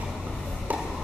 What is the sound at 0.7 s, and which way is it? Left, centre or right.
Chop, right.